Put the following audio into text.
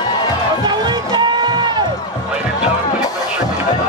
Ladies and gentlemen, please make sure we stay.